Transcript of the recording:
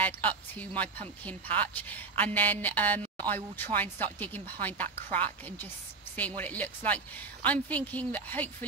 Up to my pumpkin patch, and then I will try and start digging behind that crack and just seeing what it looks like. I'm thinking that hopefully